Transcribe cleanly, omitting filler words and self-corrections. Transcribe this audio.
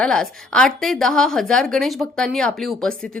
8 ते 10 हजार गणेश भक्तांनी आपली उपस्थिती.